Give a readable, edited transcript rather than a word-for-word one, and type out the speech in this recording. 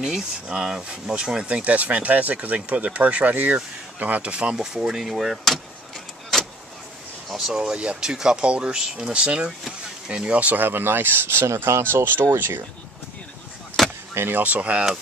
Most women think that's fantastic because they can put their purse right here. Don't have to fumble for it anywhere. Also, you have two cup holders in the center, and you also have a nice center console storage here. And you also have